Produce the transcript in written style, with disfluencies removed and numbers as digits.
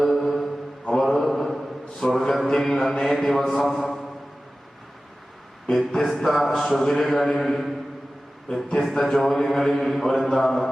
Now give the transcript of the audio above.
അവർ സ്വർഗത്തിൽ അന്നേ ദിവസം വ്യത്യസ്ത ശുഗലുകളിൽ, വ്യത്യസ്ത ജോലികളിൽ അവരെന്താണ്?